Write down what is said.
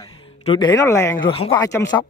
Rồi để nó lèn rồi không có ai chăm sóc.